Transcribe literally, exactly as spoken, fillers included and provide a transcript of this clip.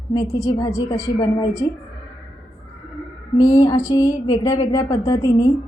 मेथीची भाजी कशी बनवायची. मी अशी वेगळ्या वेगळ्या पद्धतीने.